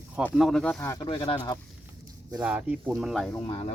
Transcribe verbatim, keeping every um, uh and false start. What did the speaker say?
ขอบนอกนั้นก็ทาก็ด้วยก็ได้นะครับ เวลาที่ปูนมันไหลลงมาแล้ว